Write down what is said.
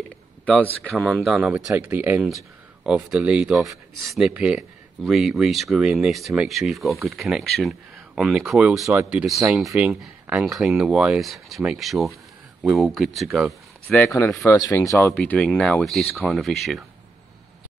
It does come undone, I would take the end of the lead off, snip it, re-screw in this to make sure you've got a good connection. On the coil side, do the same thing and clean the wires to make sure we're all good to go. So they're kind of the first things I would be doing now with this kind of issue.